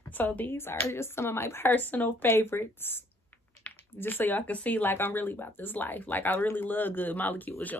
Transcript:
So these are just some of my personal favorites. Just so y'all can see, like, I'm really about this life. Like, I really love good molecules, y'all.